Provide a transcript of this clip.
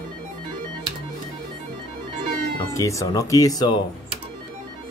No quiso, no quiso.